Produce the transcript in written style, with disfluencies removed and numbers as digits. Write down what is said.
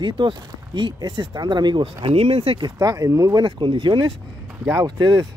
Y es estándar, amigos. Anímense que está en muy buenas condiciones. Ya ustedes.